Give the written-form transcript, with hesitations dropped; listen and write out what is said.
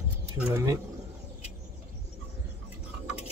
Je la mets.